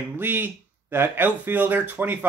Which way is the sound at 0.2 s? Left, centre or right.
Right.